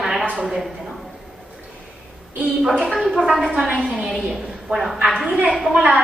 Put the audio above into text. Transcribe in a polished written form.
Manera solvente, ¿no? ¿Y por qué es tan importante esto en la ingeniería? Bueno, aquí les pongo la